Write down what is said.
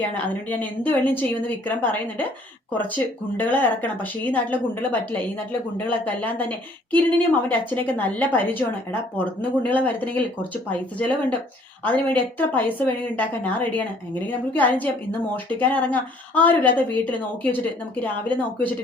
അതിനുവേണ്ടി ഞാൻ എന്ത് വേണമെങ്കിലും ചെയ്യുമെന്ന് വിക്രം പറയുന്നുണ്ട്. കുറച്ച് ഗുണ്ടകളെ ഇറക്കണം. പക്ഷേ ഈ നാട്ടിലെ ഗുണ്ടകളെ പറ്റില്ല. ഈ നാട്ടിലെ ഗുണ്ടകളൊക്കെ എല്ലാം തന്നെ കിരണിനെയും അവന്റെ അച്ഛനെയൊക്കെ നല്ല പരിചയമാണ്. എടാ, പുറത്തുനിന്ന് ഗുണ്ടകളെ വരുത്തണമെങ്കിൽ കുറച്ച് പൈസ ചെലവുണ്ട്. അതിനുവേണ്ടി എത്ര പൈസ വേണമെങ്കിലും ഉണ്ടാക്കാൻ ഞാൻ റെഡിയാണ്. എങ്ങനെയെങ്കിലും നമുക്ക് കാര്യം ചെയ്യാം. ഇന്ന് മോഷ്ടിക്കാൻ ഇറങ്ങാം. ആരുമില്ലാത്ത വീട്ടിൽ നോക്കി വെച്ചിട്ട് നമുക്ക് രാവിലെ നോക്കി വെച്ചിട്ട്.